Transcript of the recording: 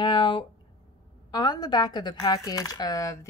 Now, on the back of the package of